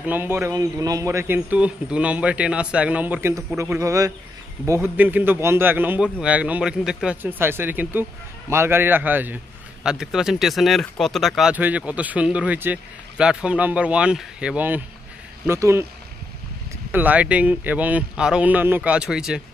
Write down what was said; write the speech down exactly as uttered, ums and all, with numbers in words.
এক নম্বর এবং দু নম্বরে কিন্তু দু নম্বরে ট্রেন আসছে, এক নম্বর কিন্তু পুরোপুরিভাবে বহুত দিন কিন্তু বন্ধ এক নম্বর। এক নম্বরে কিন্তু দেখতে পাচ্ছেন সাইড সাইডে কিন্তু মালগাড়ি রাখা আছে। আর দেখতে পাচ্ছেন স্টেশনের কতটা কাজ হয়েছে, কত সুন্দর হয়েছে। Platform number one এবং নতুন লাইটিং এবং আরও অন্যান্য কাজ হয়েছে।